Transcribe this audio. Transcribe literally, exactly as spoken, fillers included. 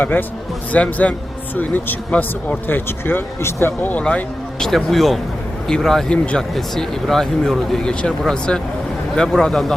Beraber zemzem suyunun çıkması ortaya çıkıyor. İşte o olay, işte bu yol. İbrahim Caddesi, İbrahim Yolu diye geçer burası ve buradan da.